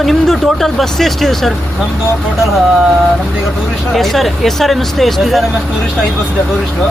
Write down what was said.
ನಿಮ್ಮದು total bus ಎಷ್ಟಿದೆ sir? ನಮ್ಮದು ಟೋಟಲ್, ನಮ್ದು ಈಗ ಟೂರಿಸ್ಟ್ SRMS ಎಷ್ಟಿದೆ? SRMS tourist ಐದು ಬಸ್ ಇದೆ ಟೂರಿಸ್ಟ್.